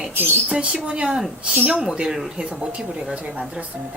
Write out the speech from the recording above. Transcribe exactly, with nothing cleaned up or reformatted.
지금 이천십오 년 신형 모델을 해서 모티브를 해가 저희 만들었습니다.